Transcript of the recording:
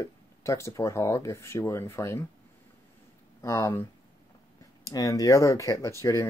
Tech Support Hog if she were in frame. And the other kit lets you get